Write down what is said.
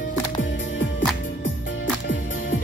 (no speech)